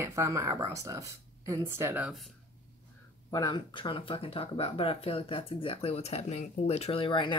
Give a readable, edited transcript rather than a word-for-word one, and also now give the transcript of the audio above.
Can't find my eyebrow stuff instead of what I'm trying to fucking talk about, but I feel like that's exactly what's happening literally right now.